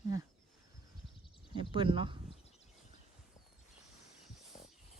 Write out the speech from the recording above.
แอปเปิลเนาะ